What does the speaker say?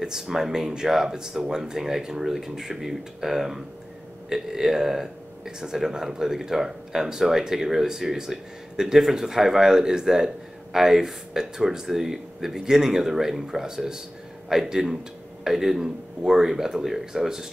It's my main job. It's the one thing I can really contribute, since I don't know how to play the guitar. So I take it really seriously. The difference with High Violet is that towards the beginning of the writing process, I didn't worry about the lyrics. I was just